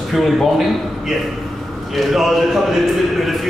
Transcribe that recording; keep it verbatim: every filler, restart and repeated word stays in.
Purely bonding? Yeah. Yeah, oh, there's a couple, there's, there's a few.